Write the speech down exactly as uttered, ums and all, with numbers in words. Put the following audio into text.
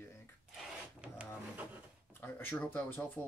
Incorporated. Um, I, I sure hope that was helpful.